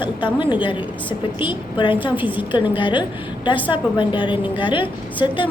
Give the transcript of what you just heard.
Utama negara seperti perancang fizikal negara, dasar perbandaran negara serta